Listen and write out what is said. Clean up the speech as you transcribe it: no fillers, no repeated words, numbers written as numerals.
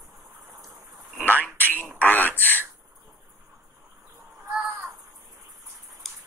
19 birds.